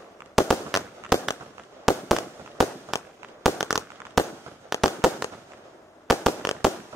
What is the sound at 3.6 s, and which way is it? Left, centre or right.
Fireworks, left.